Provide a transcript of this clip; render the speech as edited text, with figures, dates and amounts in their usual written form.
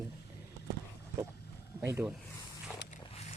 ตบไม่โดน